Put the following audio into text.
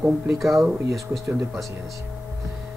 Complicado y es cuestión de paciencia.